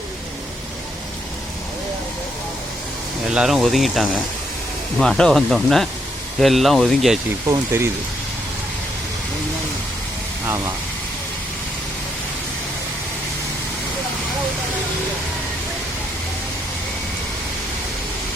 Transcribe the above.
எல்லாரும் ஒதுங்கிட்டாங்க. மழை வந்தோடனே எல்லாம் ஒதுங்கியாச்சு. இப்போவும் தெரியுது. ஆமாம்.